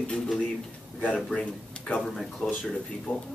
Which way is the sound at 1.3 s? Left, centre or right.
Left.